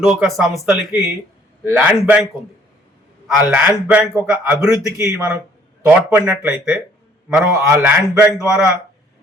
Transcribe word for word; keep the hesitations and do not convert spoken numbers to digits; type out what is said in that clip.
ఒక సంస్థలకి land bank ఉంది. ఆ ల్యాండ్ బ్యాంక్ ఒక అభివృద్ధికి మనం తోడ్పడినట్లయితే, మనం ఆ ల్యాండ్ బ్యాంక్ ద్వారా.